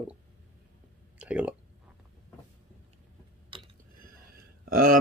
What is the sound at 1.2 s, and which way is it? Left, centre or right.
Speech, centre.